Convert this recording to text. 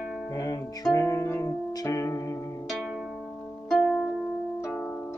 And drink tea.